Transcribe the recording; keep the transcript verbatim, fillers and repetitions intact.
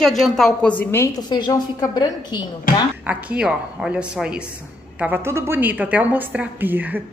De adiantar o cozimento, o feijão fica branquinho, tá? Aqui, ó, olha só isso. Tava tudo bonito até eu mostrar a pia.